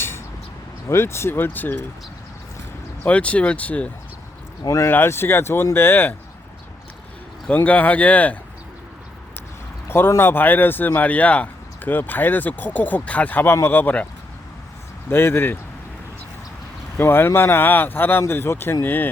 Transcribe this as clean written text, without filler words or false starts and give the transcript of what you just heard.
옳지, 옳지, 옳지, 옳지. 오늘 날씨가 좋은데 건강하게 코로나 바이러스 말이야, 그 바이러스 콕콕콕 다 잡아먹어버려 너희들이. 그럼 얼마나 사람들이 좋겠니?